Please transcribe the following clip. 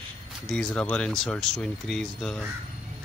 These rubber inserts to increase the